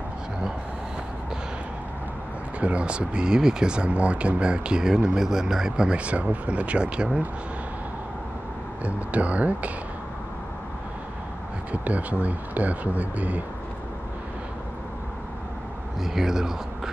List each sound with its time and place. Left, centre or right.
2.6 s speech: right
8.8 s speech: right
11.7 s speech: right
16.0 s speech: centre